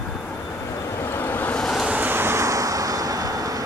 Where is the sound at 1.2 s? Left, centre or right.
Left.